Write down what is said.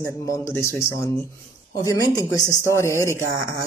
nel mondo dei suoi sogni. Ovviamente in questa storia Erika ha